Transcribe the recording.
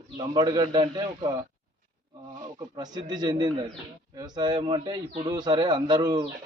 లంబాడిగడ్డ అంటే ఒక ప్రసిద్ధి చెందింది. అది వ్యవసాయం అంటే ఇప్పుడు సరే అందరూ.